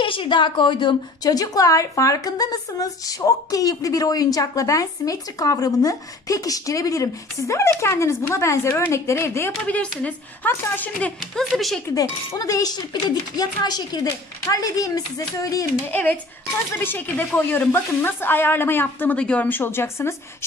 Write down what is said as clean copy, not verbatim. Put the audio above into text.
Yeşil daha koydum. Çocuklar, farkında mısınız? Çok keyifli bir oyuncakla ben simetri kavramını pekiştirebilirim. Sizler de kendiniz buna benzer örnekleri evde yapabilirsiniz. Hatta şimdi hızlı bir şekilde bunu değiştirip bir de dik yatay şekilde halledeyim mi size söyleyeyim mi? Evet, hızlı bir şekilde koyuyorum. Bakın nasıl ayarlama yaptığımı da görmüş olacaksınız.